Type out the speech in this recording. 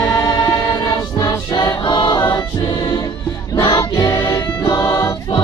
Otwierasz nasze oczy na piękno.